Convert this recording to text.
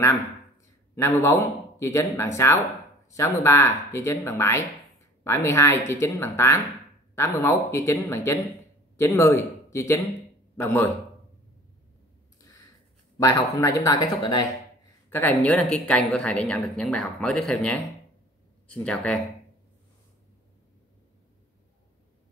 5, 54 chia 9 bằng 6, 63 chia 9 bằng 7, 72 chia 9 bằng 8, 81 chia 9 bằng 9, 90 chia 9 bằng 10. Bài học hôm nay chúng ta kết thúc ở đây. Các em nhớ đăng ký kênh của thầy để nhận được những bài học mới tiếp theo nhé. Xin chào các em.